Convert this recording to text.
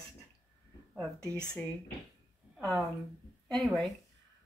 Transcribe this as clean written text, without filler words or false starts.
Of DC. Anyway.